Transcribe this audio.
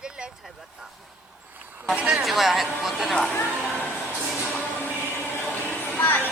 사진 찍어야 해. 그거 찾아와.